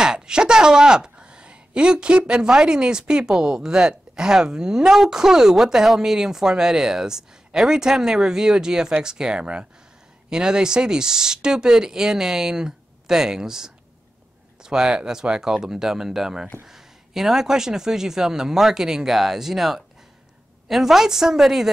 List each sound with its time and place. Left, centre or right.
0.0 s a woman's voice: centre